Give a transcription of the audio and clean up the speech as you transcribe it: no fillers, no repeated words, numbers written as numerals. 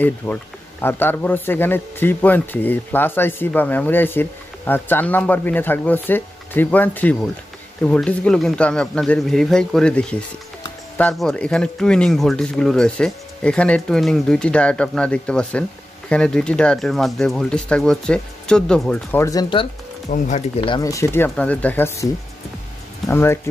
8 volt. আর তারপর হচ্ছে এখানে 3.3, এই ফ্লাশ আইসি বা মেমোরি আইসির আর 4 নাম্বার পিনে থাকবে হচ্ছে 3.3 ভোল্ট। এই ভোল্টেজগুলো কিন্তু আমি আপনাদের ভেরিফাই করে দেখিয়েছি। তারপর এখানে টুইনিং ভোল্টেজগুলো রয়েছে। এখানে টুইনিং দুইটি ডায়োড আপনারা দেখতে পাচ্ছেন। এখানে দুইটি ডায়োডের মধ্যে ভোল্টেজ থাকবে হচ্ছে 14 ভোল্ট হরিজন্টাল এবং ভার্টিক্যাল। আমি সেটি আপনাদের দেখাচ্ছি। আমরা একটি